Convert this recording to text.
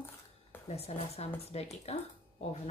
ለ35 ደቂቃ oven።